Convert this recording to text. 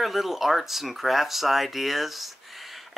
Little arts and crafts ideas.